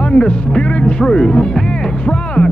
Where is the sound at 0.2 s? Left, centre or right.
Centre.